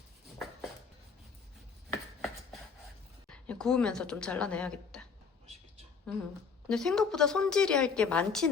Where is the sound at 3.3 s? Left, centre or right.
Centre.